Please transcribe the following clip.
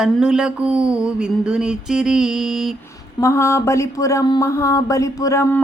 కన్నులకు విందునిచ్చిరి. మహాబలిపురం మహాబలిపురం.